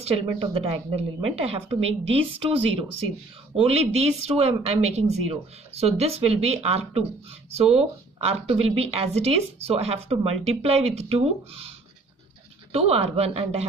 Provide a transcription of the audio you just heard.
Element of the diagonal element, I have to make these two 0. See, only these two I'm making 0. So this will be R2. So R2 will be as it is. So I have to multiply with 2 R1, and I